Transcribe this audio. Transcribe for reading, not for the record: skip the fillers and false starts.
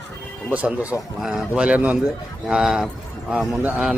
ரொம்ப சந்தோஷம். துபாயிலேருந்து வந்து.